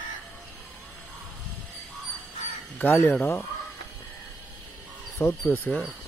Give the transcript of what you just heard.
காலி இடம், south phase.